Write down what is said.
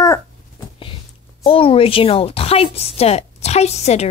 Original typesetter.